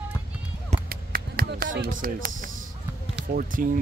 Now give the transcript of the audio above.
Service ace. 14.